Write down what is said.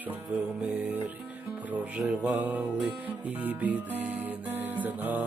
Щоб ви в мирі проживали і біди не знали.